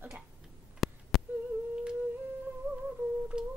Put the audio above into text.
Okay.